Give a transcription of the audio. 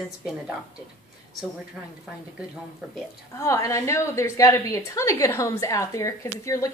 Since been adopted. So we're trying to find a good home for Bit. Oh, and I know there's got to be a ton of good homes out there, because if you're looking